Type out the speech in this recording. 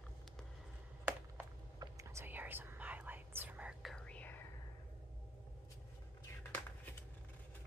So here are some highlights from her career.